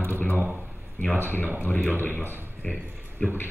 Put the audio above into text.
督の庭付きののりひろと言います。よく